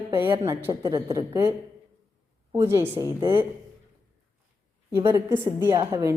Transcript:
பெயர் நட்சத்திரத்திற்கு பூஜை செய்து இவருக்கு சித்தியாக வேண்டும்.